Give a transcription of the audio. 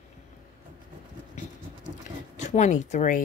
23.